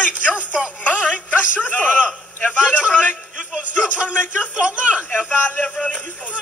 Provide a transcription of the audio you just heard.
Make your fault mine. That's your fault. No. If I left running, you supposed to stop. You trying to make your fault mine. If I left running, you supposed to.